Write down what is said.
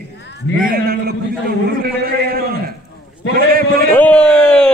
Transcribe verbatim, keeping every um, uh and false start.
நீல நாள்ல குதிச்ச ஒரு ஏறுவாங்க. போடே போடே.